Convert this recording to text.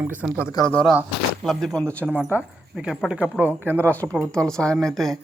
కిసాన్ పథకాల ద్వారా లబ్ధి పొందొచ్చు అనమాట. మీకు ఎప్పటికప్పుడు కేంద్ర రాష్ట్ర ప్రభుత్వాల సాయాన్ని అయితే.